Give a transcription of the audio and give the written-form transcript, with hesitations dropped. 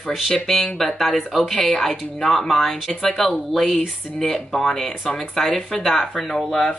For shipping, but that is okay. I do not mind. It's like a lace knit bonnet, so I'm excited for that for Nola.